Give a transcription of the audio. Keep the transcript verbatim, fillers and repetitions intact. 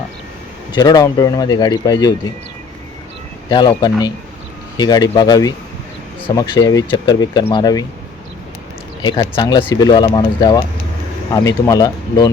Zero down पेमेंटमध्ये गाडी पाहिजे होती, त्या लोकांनी ही गाडी बघावी, समक्ष यावी, चक्कर बिक्कर मारावी. एखाद चांगला सिबिलवाला माणूस द्यावा, आम्ही तुम्हाला लोन.